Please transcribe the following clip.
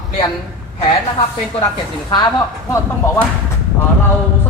เปลี่ยนแผนนะครับเป็นโกดังเก็บสินค้าเพราะต้องบอกว่าเรา